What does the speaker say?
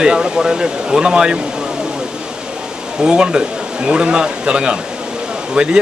പൂർണ്ണമായും പൂകൊണ്ട് മൂടുന്ന ചടങ്ങാണ്. വലിയ.